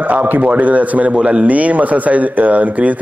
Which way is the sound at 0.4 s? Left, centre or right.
Right.